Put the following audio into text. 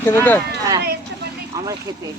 খেতে দেয়? হ্যাঁ, আমরা খেতে।